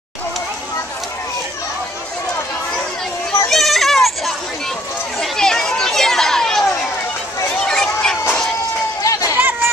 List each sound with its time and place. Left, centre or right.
3.4 s children playing: centre
5.2 s chatter: centre
7.5 s a sound: centre
9.0 s chatter: left